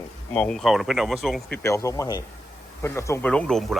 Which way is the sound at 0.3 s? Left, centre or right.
Centre.